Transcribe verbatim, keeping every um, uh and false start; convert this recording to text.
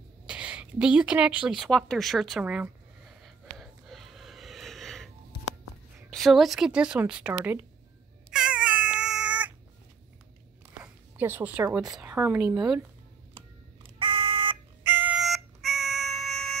That you can actually swap their shirts around. So let's get this one started. Guess we'll start with Harmony mode.